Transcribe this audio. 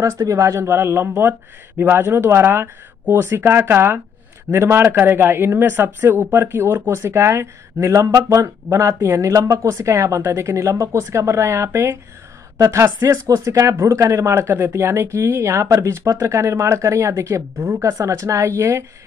प्रस्थ विभाजन द्वारा, लंबवत विभाजनों द्वारा कोशिका का निर्माण करेगा। इनमें सबसे ऊपर की ओर कोशिकाएं निलंबक बनाती हैं। निलंबक कोशिका यहाँ बनता है, देखिए निलंबक कोशिका बन रहा है यहाँ पे, तथा शेष कोशिकाएं भ्रूण का निर्माण कर देती है। यानी कि यहाँ पर बीजपत्र का निर्माण करें, या देखिए भ्रूण का संरचना है ये।